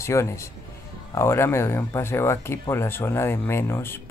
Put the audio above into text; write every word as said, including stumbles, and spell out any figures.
Ahora me doy un paseo aquí por la zona de menos.